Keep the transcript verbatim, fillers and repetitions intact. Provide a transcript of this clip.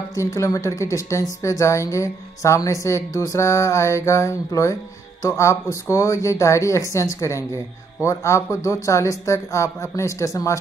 तीन किलोमीटर की डिस्टेंस पे जाएंगे, सामने से एक दूसरा आएगा एम्प्लॉय, तो आप उसको ये डायरी एक्सचेंज करेंगे और आपको दो चालीस तक आप अपने स्टेशन मास्टर।